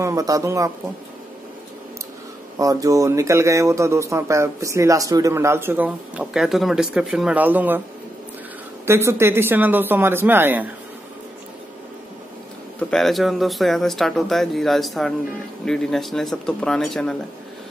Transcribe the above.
मैं बता दूंगा आपको। और जो निकल गए वो तो दोस्तों पिछली लास्ट वीडियो में डाल चुका हूँ, अब कहते हो तो मैं डिस्क्रिप्शन में डाल दूंगा। तो 133 चैनल दोस्तों हमारे इसमें आए हैं। तो पहला चैनल दोस्तों यहाँ से स्टार्ट होता है जी राजस्थान, DD national, सब तो पुराने चैनल है।